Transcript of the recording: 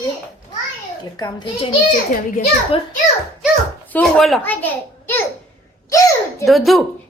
એટલે કામ થઈ જાય. નીચેથી આવી ગયા છે ઉપર. શું બોલો? દૂધુ.